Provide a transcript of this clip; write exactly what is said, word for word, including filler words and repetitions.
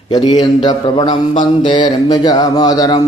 Yathindra பிரபணம் Vande ரம்யஜாமாதரம்.